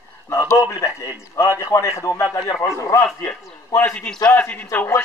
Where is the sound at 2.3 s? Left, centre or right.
Left.